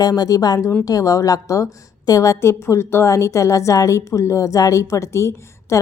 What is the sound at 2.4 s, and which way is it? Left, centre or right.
A woman's voice, left.